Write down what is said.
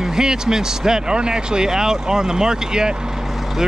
Enhancements that aren't actually out on the market yet.